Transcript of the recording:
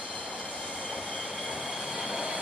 (no speech)